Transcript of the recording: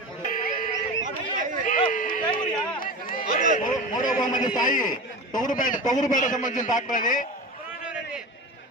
మూడో బహుమతి సాయి, తొగురుపేట సంబంధించిన ట్రాక్టర్ అది.